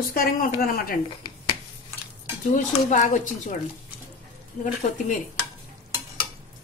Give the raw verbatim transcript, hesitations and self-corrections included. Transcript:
రుచికరంగా ఉంటుంది అనమాట అండి. జ్యూసు బాగా వచ్చింది చూడండి. ఎందుకంటే కొత్తిమీర.